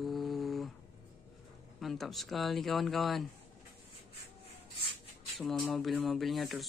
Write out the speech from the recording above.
Mantap sekali kawan-kawan. Semua mobil-mobilnya.